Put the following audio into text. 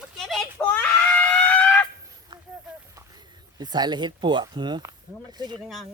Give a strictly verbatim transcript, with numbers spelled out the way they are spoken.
เก็บเห็ดปวก สายละเฮ็ดปวกเหรอ มันคืออยู่ในงาน